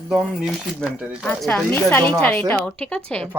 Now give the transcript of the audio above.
একদম নিউ শিপমেন্টের এটা। আচ্ছা, মিস আলিটার এটাও, ঠিক আছে।